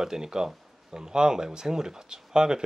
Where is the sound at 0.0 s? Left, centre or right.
Centre.